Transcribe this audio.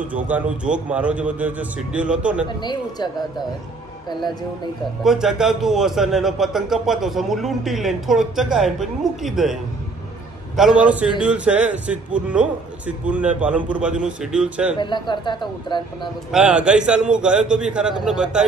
જોગાનું જોગ મારો જે બધો જે શેડ્યુલ હતો ને, નહીં ચગાવતા હોય, પહેલા જેવું નહીં કરતા. કોઈ ચગાવતું હશે ને એનો પતંગ કપાતો હશે, હું લૂંટી લઈને થોડો ચગાવે પછી મૂકી દે. કાલે મારું શેડ્યુલ છે સિદ્ધપુરનું, સિદ્ધપુર ને પાલનપુર બાજુનું શેડ્યુલ છે. પહેલા કરતા હતા ઉત્તરાયણ પણ આ બધું. હા, ગઈ સાલ હું ગયો તો બી ખરા, તમને બતાવ્યું.